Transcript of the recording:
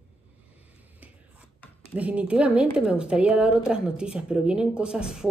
Definitivamente me gustaría dar otras noticias, pero vienen cosas